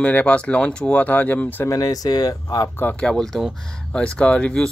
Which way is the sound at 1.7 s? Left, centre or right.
Left.